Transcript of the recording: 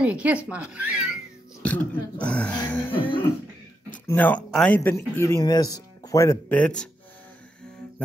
You kiss mom. Now, I've been eating this quite a bit.